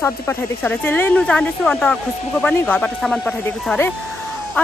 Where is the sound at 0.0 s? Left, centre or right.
Centre.